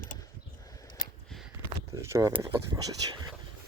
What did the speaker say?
To jeszcze trzeba otworzyć.